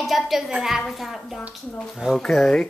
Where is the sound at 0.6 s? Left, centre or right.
Centre.